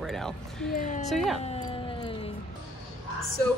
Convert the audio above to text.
Right now. Yay. So yeah. So